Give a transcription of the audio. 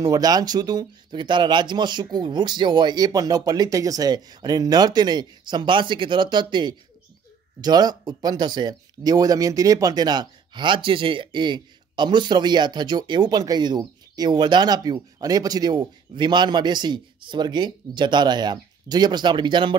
વરદાન શું હતું? તો કે તારા રાજ્યમાં સૂકું વૃક્ષ જે હોય એ પણ નવપલ્લિત થઈ જશે અને નર તેને સંભાળશે કે તરત જ તે જળ ઉત્પન્ન થશે. દેવો દમયંતીને પણ તેના હાથ જે છે એ અમૃતસ્રવૈયા થજો એવું પણ કહી દીધું, એવું વરદાન આપ્યું અને એ પછી દેવો વિમાનમાં બેસી સ્વર્ગે જતા રહ્યા. જોઈએ પ્રશ્ન આપણે બીજા નંબર.